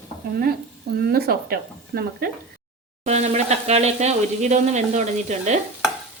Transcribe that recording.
ഒന്ന് സോഫ്റ്റ് ആവും നമുക്ക്. ഇപ്പോൾ നമ്മുടെ തക്കാളിയൊക്കെ ഒരുവിധം ഒന്ന് വെന്തുടഞ്ഞിട്ടുണ്ട്.